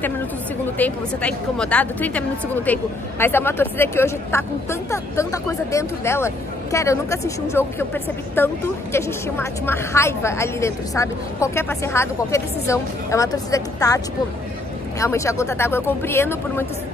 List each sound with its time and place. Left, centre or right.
0.7 s a woman's voice: centre